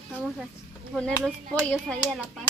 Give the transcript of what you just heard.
Vamos a poner los pollos ahí a la paz.